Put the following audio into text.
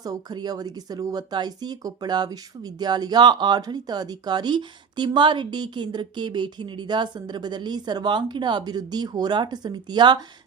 ಸೌಕರ್ಯ ಒದಗಿಸಲು ಒತ್ತಾಯಿಸಿ ಕೊಪ್ಪಳ ವಿಶ್ವವಿದ್ಯಾಲಯ ಆಡಳಿತಾಧಿಕಾರಿ ತಿಮ್ಮಾರೆಡ್ಡಿ ಕೇಂದ್ರಕ್ಕೆ ಭೇಟಿ ನೀಡಿದ ಸಂದರ್ಭದಲ್ಲಿ ಸರ್ವಾಂಗೀಣ ಅಭಿವೃದ್ಧಿ ಹೋರಾಟ ಸಮಿತಿಯ